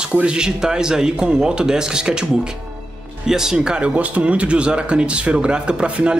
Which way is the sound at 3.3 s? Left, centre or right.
Centre.